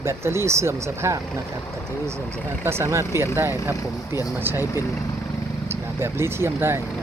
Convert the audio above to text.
แบตเตอรี่เสื่อมสภาพนะครับแบตเตอรี่เสื่อมสภาพก็สามารถเปลี่ยนได้ครับผมเปลี่ยนมาใช้เป็น แบบลิเธียมได้นะ